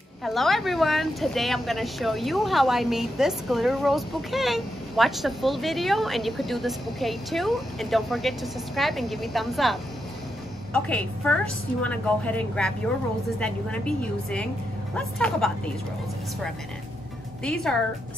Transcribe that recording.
Hello everyone, today I'm gonna show you how I made this glitter rose bouquet. Watch the full video and you could do this bouquet too. And don't forget to subscribe and give me thumbs up. Okay, first you wanna go ahead and grab your roses that you're gonna be using. Let's talk about these roses for a minute. These are